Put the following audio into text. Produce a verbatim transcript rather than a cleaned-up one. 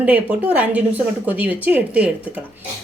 உருண்டையை போட்டு ஒரு அஞ்சு நிமிஷம் மட்டும் கொதி வச்சு எடுத்து எடுத்துக்கலாம்.